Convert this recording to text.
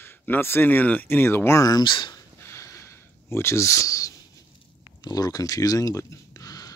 I'm not seeing any of the worms, which is a little confusing, but.